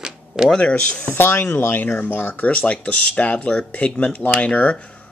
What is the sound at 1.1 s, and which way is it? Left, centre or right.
Speech, left.